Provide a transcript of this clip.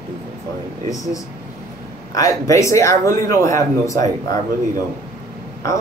Do for fun. It's just, I really don't have no type. I really don't. I